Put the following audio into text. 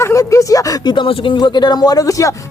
guys ya. Kita masukin juga ke dalam wadah guys ya.